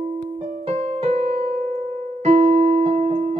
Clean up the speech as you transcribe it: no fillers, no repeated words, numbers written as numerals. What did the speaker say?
(no speech)